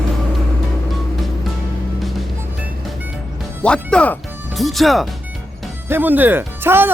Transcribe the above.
왔다! 두 차! 팬분들 차 하나.